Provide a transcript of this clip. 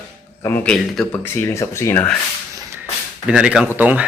Kamungkil dito pagsiling sa kusina. Binalikan ko tong.